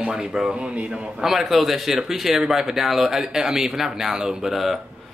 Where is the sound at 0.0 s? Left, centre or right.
Centre.